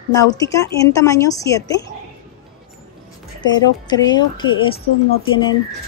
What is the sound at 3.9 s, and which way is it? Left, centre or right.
Speech, centre.